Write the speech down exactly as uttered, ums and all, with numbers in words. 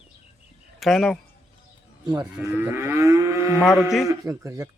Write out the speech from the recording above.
काय नाव? मारुती शंकर जगताप. मारुती शंकर जगताप.